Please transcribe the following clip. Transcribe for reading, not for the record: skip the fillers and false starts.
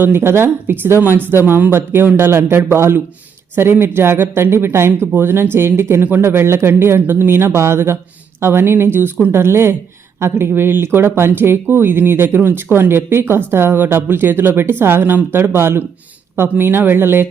ఉంది కదా, పిచ్చిదో మంచిదో మామ బతికే ఉండాలి అంటాడు బాలు. సరే మీరు జాగ్రత్త అండి, మీ టైంకి భోజనం చేయండి, తినకుండా వెళ్ళకండి అంటుంది మీనా బాధగా. అవన్నీ నేను చూసుకుంటానులే, అక్కడికి వెళ్ళి కూడా పని చేయకు, ఇది నీ దగ్గర ఉంచుకో అని చెప్పి కాస్త డబ్బులు చేతిలో పెట్టి సాగనంపుతాడు బాలు. పాప మీనా వెళ్ళలేక.